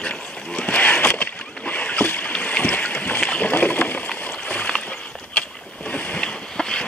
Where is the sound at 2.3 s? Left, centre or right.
Left.